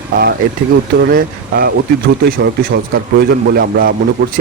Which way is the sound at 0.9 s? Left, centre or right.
Right.